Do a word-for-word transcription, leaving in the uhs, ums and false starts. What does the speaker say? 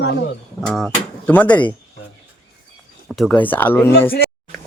আহ, তোমাদেরই তো গাইস আলু নিয়ে।